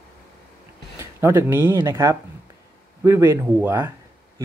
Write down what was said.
นอกจากนี้นะครับ บริเวณหัว